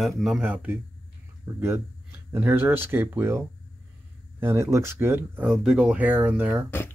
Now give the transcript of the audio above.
And I'm happy. We're good. And here's our escape wheel. And it looks good. A big old hair in there.